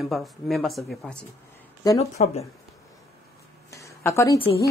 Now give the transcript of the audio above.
Members of your party. Then no problem. According to him,